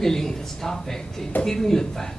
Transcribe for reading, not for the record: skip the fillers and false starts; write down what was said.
Dealing this topic, giving the fact.